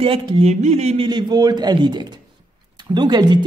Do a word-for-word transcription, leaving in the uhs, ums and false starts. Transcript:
Les milli millivolts, elle détecte. Donc elle détecte.